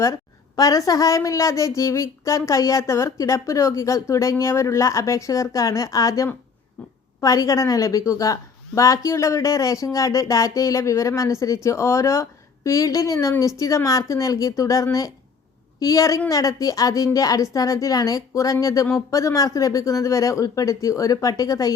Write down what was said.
പരസഹായമില്ലാതെ ജീവിക്കാൻ കഴിയാത്തവർ, കിടപ്പ് രോഗികൾ തുടങ്ങിയവരുള്ള അപേക്ഷകർക്കാണ് ആദ്യം പരിഗണന ലഭിക്കുക. ബാക്കിയുള്ളവരുടെ റേഷൻ കാർഡ് ഡാറ്റയിലെ വിവരം അനുസരിച്ച് ഓരോ ഫീൽഡിൽ നിന്നും നിശ്ചിത മാർക്ക് നൽകി തുടർന്ന് ഹിയറിംഗ് നടത്തി അതിന്റെ അടിസ്ഥാനത്തിലാണ് കുറഞ്ഞത് 30 മാർക്ക് ലഭിക്കുന്നതുവരെ ഉൾപ്പെടുത്തി ഒരു പട്ടിക.